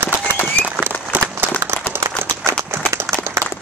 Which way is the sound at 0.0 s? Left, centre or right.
Right.